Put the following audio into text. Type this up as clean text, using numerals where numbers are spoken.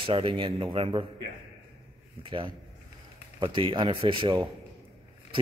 Starting in November? Yeah. Okay. But the unofficial